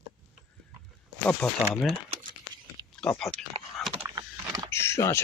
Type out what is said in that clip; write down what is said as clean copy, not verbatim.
Kapat abi. Kapat. Şu aç.